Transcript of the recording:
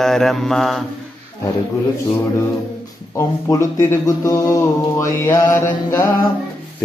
రమ్మ పరుగులు చూడు, ఒంపులు తిరుగుతూ వయ్యారంగా.